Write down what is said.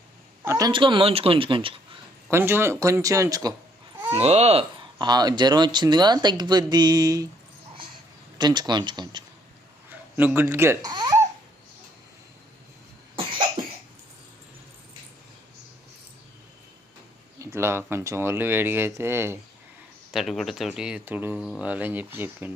అటు ఉంచుకో అమ్మ, ఉంచుకో ఉంచుకో ఉంచుకో, కొంచెం కొంచెం ఉంచుకో. ఓ జ్వరం వచ్చిందిగా, తగ్గిపోద్ది. అటు ఉంచుకో ఉంచుకో ఉంచుకో. నువ్వు గుడ్ గర్ల్. ఇట్లా కొంచెం ఒళ్ళు వేడిగా అయితే తడిగుడ్డతోటి తుడవాలని చెప్పిండు.